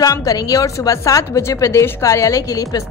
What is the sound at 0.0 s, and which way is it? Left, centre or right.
A woman's voice, left.